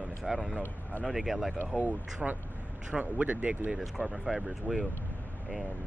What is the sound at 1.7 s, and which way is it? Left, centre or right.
Speech, right.